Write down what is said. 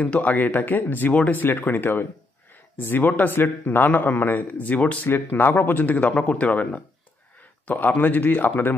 কিন্তু আগে এটাকে জিবোর্ডে সিলেক্ট করে নিতে হবে। জিবোর্ডটা সিলেক্ট না মানে জিবোর্ড সিলেক্ট না করা পর্যন্ত কিন্তু আপনারা করতে পারবেন না। তো আপনারা যদি আপনাদের